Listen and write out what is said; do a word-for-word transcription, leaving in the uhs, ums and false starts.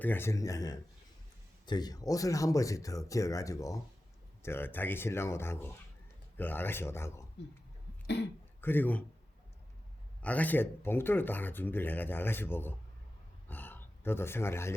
어떻게 하시느냐면 저기 옷을 한 벌씩 더 지어가지고 저 자기 신랑 옷하고 그 아가씨 옷하고 그리고 아가씨의 봉투를 또 하나 준비를 해가지고 아가씨 보고 아, 너도 생활을 하려.